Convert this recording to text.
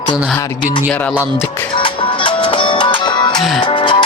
Her gün yaralandık.